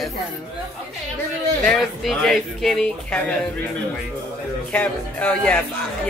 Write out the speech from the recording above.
There's DJ Skinny, Kevin. Kevin. Oh, yes.